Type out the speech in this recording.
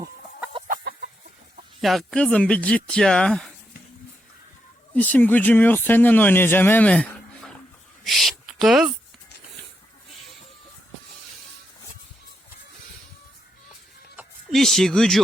Ya kızım bir git ya. İşim gücüm yok, seninle oynayacağım he mi? Şşt kız. İşi gücü.